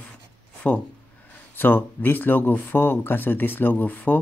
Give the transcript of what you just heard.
4. So this log of 4 will cancel this log of 4.